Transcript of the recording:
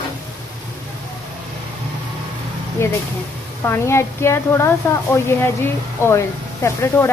ये देखें पानी ऐड किया है थोड़ा सा, और ये है जी ऑयल सेपरेट हो रहा है।